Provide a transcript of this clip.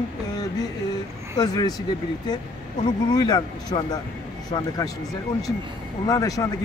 Bir özverisiyle birlikte onun gururuyla şu anda karşımızda. Onun için onlar da şu andaki